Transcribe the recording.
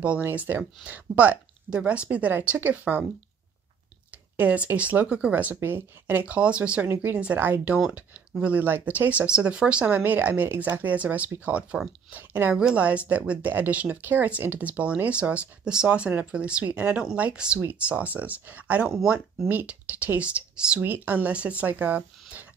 Bolognese there. But the recipe that I took it from is a slow cooker recipe, and it calls for certain ingredients that I don't really like the taste of. So the first time I made it, I made it exactly as the recipe called for. And I realized that with the addition of carrots into this bolognese sauce, the sauce ended up really sweet. And I don't like sweet sauces. I don't want meat to taste sweet unless it's like a